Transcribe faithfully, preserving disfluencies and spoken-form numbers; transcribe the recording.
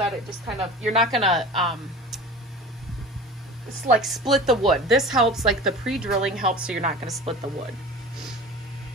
That it just kind of, you're not gonna, um, it's like split the wood. This helps, like the pre-drilling helps so you're not gonna split the wood.